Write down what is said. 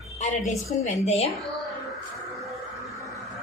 அரை டீஸ்பூன் வெந்தயம்.